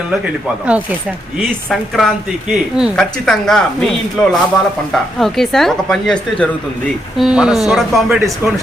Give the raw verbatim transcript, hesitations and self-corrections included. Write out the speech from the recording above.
లోకి వెళ్ళిపోదాం. Okay sir. ఈ సంక్రాంతికి ఖచ్చితంగా మీ ఇంట్లో లాభాల పంట. Okay sir. ఒక పని చేస్తే జరుగుతుంది. మన సూరత్ బాంబే డిస్కౌంట్.